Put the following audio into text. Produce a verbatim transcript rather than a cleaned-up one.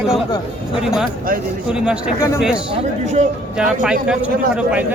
ছুরি মাছ, ছুরি মাছটা একটু ফ্রেশ। যারা পাইকার, ছোটোখাটো পাইকার।